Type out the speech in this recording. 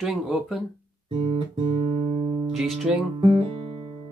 String open, G string,